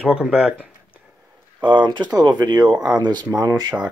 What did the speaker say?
Welcome back. Just a little video on this monoshock